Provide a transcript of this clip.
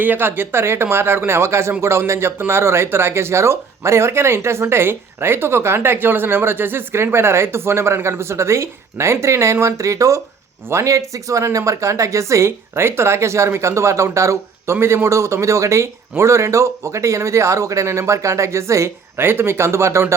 ఈ యొక్క గిత్త రేటు మాట్లాడుకునే అవకాశం కూడా ఉందని చెప్తున్నారు రైతు రాకేష్ గారు. మరి ఎవరికైనా ఇంట్రెస్ట్ ఉంటే రైతుకు కాంటాక్ట్ చేయవలసిన నెంబర్ వచ్చేసి స్క్రీన్ పైన రైతు ఫోన్ నెంబర్ అని కనిపిస్తుంటుంది. 9391321861 అనే నెంబర్ కాంటాక్ట్ చేసి రైతు రాకేష్ గారు మీకు అందుబాటులో ఉంటారు. 9391321861 అనే నెంబర్ కాంటాక్ట్ చేసి రైతు మీకు అందుబాటులో ఉంటారు.